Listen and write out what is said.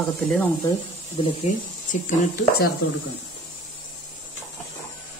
പാകത്തിൽ നമുക്ക് ഇതിലേക്ക് ചിക്കൻ ഇട്ട് ചേർത്ത് കൊടുക്കണം.